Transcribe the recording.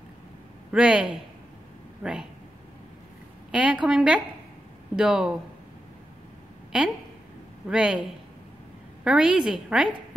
Re, re. And coming back, do, and re. Very easy, right?